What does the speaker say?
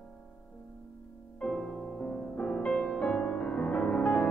(no speech)